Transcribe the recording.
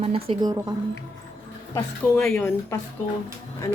Na siguro kami. Pasko ngayon, Pasko, ano.